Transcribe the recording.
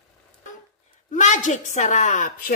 Magic sarap.